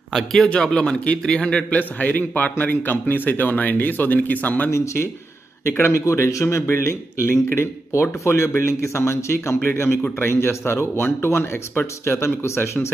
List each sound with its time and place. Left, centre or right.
0.1 s a man's voice: centre
0.5 s a man's voice: centre
4.6 s speech: left
7.5 s speech: left
9.6 s a man's voice: left